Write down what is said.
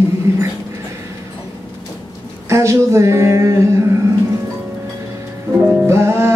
As you're there by.